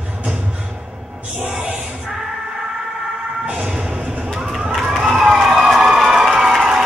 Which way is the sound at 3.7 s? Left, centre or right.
Right.